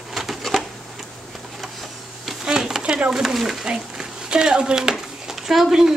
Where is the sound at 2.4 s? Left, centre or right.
Centre.